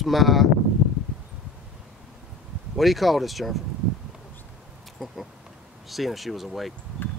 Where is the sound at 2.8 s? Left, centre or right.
Centre.